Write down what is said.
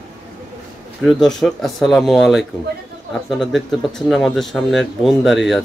প্রিয় দর্শক, আসসালামু আলাইকুম। আপনারা দেখতে পাচ্ছেন আমাদের সামনে এক বোন দাঁড়িয়ে আছে।